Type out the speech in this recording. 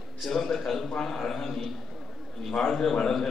சிறந்த கருப்பான அழகன் நீ, நீ வாழ்க வளர்க.